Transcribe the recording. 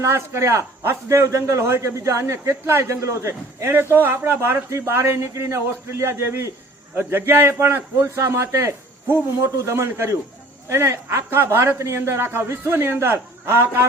નાશ કર્યા. હસદેવ જંગલ હોય કે બીજા અન્ય કેટલાય જંગલો છે, એણે તો આપણા ભારતથી બહાર નીકળીને ઓસ્ટ્રેલિયા જેવી જગ્યાએ પણ કોલસા માટે ખૂબ મોટું દમન કર્યું. એને આખા ભારતની અંદર, આખા વિશ્વની અંદર હાહાકાર.